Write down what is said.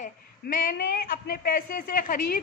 मैंने अपने पैसे से ख़रीद।